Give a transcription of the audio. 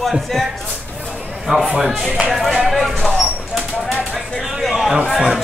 I don't flinch. I don't flinch.